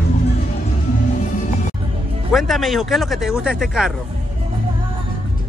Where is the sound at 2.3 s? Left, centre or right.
Centre.